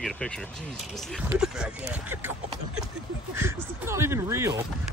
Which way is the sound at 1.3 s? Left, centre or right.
Centre.